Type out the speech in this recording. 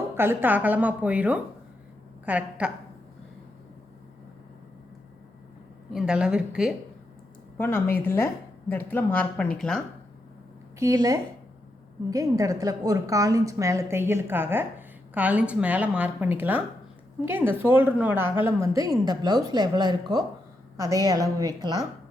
கழுத்து அகலமாக போயிடும். கரெக்டாக இந்த அளவிற்கு. இப்போ நம்ம இதில் இந்த இடத்துல மார்க் பண்ணிக்கலாம். கீழே இங்கே இந்த இடத்துல ஒரு 1/4 இன்ச் மேலே தையலுக்காக 1/4 இன்ச் மேலே மார்க் பண்ணிக்கலாம். இங்கே இந்த ஷோல்டர்னோட அகலம் வந்து இந்த ப்ளவுஸில் எவ்வளோ இருக்கோ அதே அளவு வைக்கலாம்.